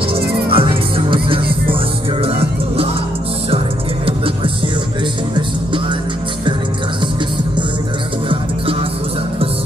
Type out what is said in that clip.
I think someone's ass force, you're at the lot. Shot it, give me lip my shield, bitch, she missed a line. Spending cause it's that's what I cost. Was that pussy?